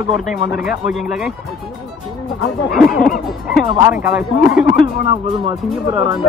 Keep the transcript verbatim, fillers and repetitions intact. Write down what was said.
ஒரு டைம் வந்துருங்க, ஓகேங்களா கைஸ்? பாருங்க கதை, ஸ்விம்மிங் பூல் போனா போதுமா சிங்கப்பூர் வராங்க.